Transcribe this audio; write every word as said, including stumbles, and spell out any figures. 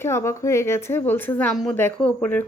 অবাক হয়ে গেছে, বলছে যে আম্মু দেখো ওপরের।